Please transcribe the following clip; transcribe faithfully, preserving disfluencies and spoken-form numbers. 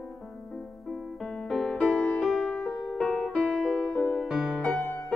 (no speech)